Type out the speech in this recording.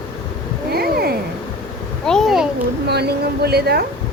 হ্যাঁ, গুড মর্নিংও বলে দাও।